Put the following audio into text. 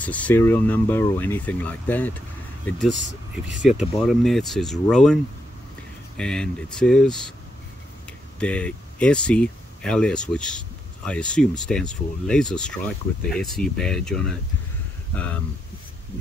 A serial number or anything like that. It just, if you see at the bottom there, it says Rowan, and it says the ESEE LS, which I assume stands for Laser Strike, with the ESEE badge on it.